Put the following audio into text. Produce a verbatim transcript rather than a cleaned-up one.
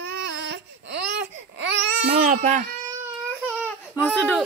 Mau apa? Mau sudu?